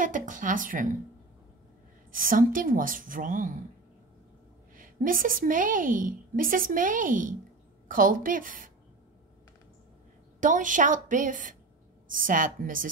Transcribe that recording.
At the classroom. Something was wrong. "Mrs. May, Mrs. May," called Biff. "Don't shout, Biff," said Mrs.